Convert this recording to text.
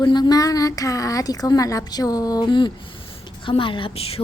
คุณมากๆนะคะ ที่เข้ามารับชม เข้ามารับช